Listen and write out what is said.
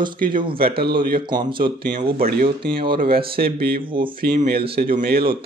उसकी जो वेटल और या कॉम्स होती हैं वो बड़ी होती हैं और वैसे भी वो फीमेल से जो मेल होता।